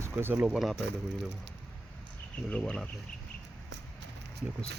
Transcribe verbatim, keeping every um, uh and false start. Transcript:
कैसा लोबान आता है, देखो, ये देखो, ये लोबान आता है, देखो।